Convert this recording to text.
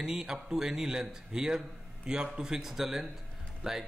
Up to any length. Here you have to fix the length, like.